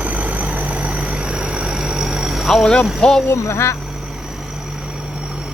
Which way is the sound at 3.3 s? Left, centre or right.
Left.